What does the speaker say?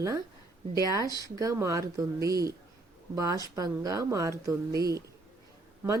డాష్గా మారుతుంది, బాష్పంగా మారుతుంది.